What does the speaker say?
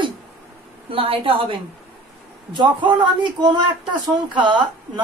না, এটা হবে না। যখন আমি কোনো একটা সংখ্যা